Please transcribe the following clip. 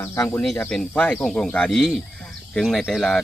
ข้างบนนี้จะเป็นฝ้ายของโครงการดี ถึงในแต่ละ